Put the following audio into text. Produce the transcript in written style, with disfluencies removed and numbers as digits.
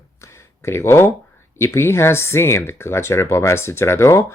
그리고 if he has sinned, 그가 죄를 범하였을지라도.